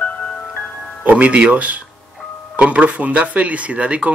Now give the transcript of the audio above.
Oh mi Dios, con profunda felicidad y con